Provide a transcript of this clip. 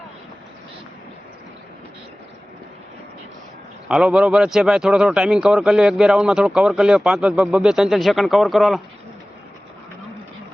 હાલો, બરોબર જ છે ભાઈ. થોડો થોડો ટાઈમિંગ કવર કરી લ્યો. એક બે રાઉન્ડમાં થોડો કવર કરી લ્યો. 5 5, 2 2, 3 3 સેકન્ડ કવર કરો. હાલો.